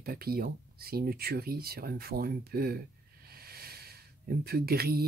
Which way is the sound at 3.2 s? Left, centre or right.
Right.